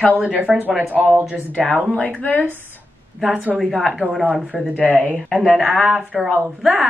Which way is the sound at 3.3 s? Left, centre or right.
Right.